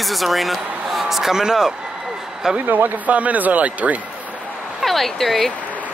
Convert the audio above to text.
Caesars Arena. It's coming up. Have we been walking 5 minutes or like 3? I like 3.